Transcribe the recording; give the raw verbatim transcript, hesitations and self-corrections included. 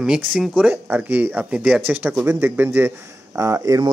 Mixing করে আর কি আপনি দেওয়ার চেষ্টা করবেন। দেখবেন যে এর মধ্যে।